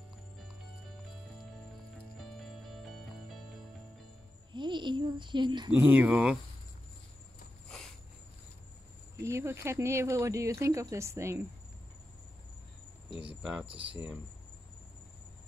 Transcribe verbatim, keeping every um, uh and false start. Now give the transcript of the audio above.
Hey, Evil Shin. Evil. Evil Cat Evil, what do you think of this thing? He's about to see him.